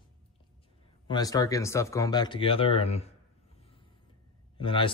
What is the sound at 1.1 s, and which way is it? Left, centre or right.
Speech, centre.